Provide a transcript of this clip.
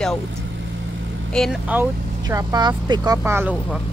Out. In, out, drop off, pick up all over.